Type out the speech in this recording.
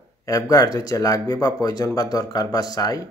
অ্যাপগা অর্থ হচ্ছে লাগবে বা প্রয়োজন বা দরকার বা চাই।